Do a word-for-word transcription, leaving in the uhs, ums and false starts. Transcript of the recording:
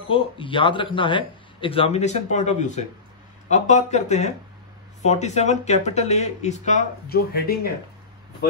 आपको याद रखना है examination point of view से। अब बात करते हैं सैंतालीस कैपिटल ए, इसका जो हेडिंग है।